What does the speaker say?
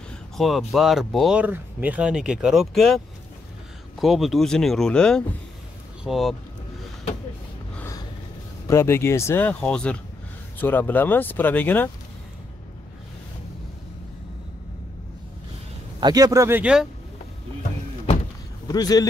Xo'p, bar bor, mexanika korobka, Cobalt o'zining ruli. Xo'p. Probegi esa hozir so'rab bilamiz probegini. Aka, probegi 150.